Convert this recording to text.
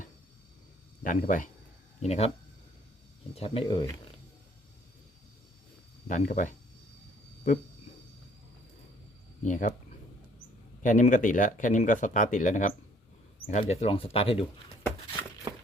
ดันเข้าไป นี่นะครับ เห็นชัดไหมเอ่ย ดันเข้าไป ปึ๊บ นี่ครับ แค่นี้มันก็ติดแล้ว แค่นี้มันก็สตาร์ทติดแล้วนะครับ นะครับ เดี๋ยวจะลองสตาร์ทให้ดู